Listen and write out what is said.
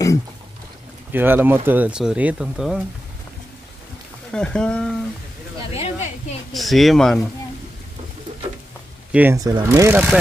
Aquí va la moto del Sudrito, entonces. ¿Ya vieron que Sí, mano. ¿Quién se la mira, pe?